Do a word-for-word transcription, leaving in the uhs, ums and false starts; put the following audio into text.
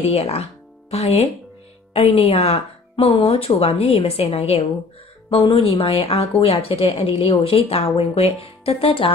သေးရဲ့လား။ဘာရဲ့။အဲ့ဒီနေ့ကမှုံရောချိုပါမျက်ရည်မစင်နိုင်ခဲ့ဘူး။မုံတို့ညီမရဲ့အားကိုးရာဖြစ်တဲ့အန်တီလေးကိုရိတ်တာဝင်ခွင့်တသက်တာ။